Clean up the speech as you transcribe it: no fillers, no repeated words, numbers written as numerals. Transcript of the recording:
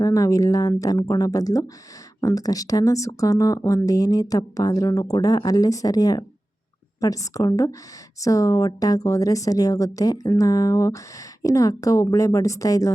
ನಾವಿಲ್ಲ ಅಂತ ಅಂದ್ಕೊಳೋ ಬದಲು ಒಂದು ಕಷ್ಟನೋ ಸುಖನೋ ಒಂದು ಏನೇ ತಪ್ಪಾದ್ರೂ ಕೂಡ ಅಲ್ಲೇ ಸರಿ ಪಡಿಸ್ಕೊಂಡು ಸೊ ಒಟ್ಟಾಗಿ ಹೋದರೆ ಸರಿ ಹೋಗುತ್ತೆ. ನಾವು ಇನ್ನು ಅಕ್ಕ ಒಬ್ಬಳೇ ಬಡಿಸ್ತಾಯಿದ್ಲು.